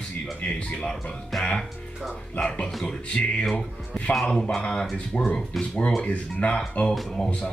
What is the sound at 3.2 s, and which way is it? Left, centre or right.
Speech, left.